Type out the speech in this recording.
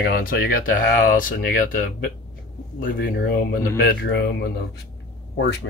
On. So you got the house and you got the living room and the bedroom and the wash.